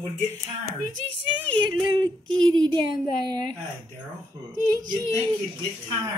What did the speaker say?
Would get tired. Did you see it, little kitty down there? Hey, Daryl. Did you? You'd think you'd get tired.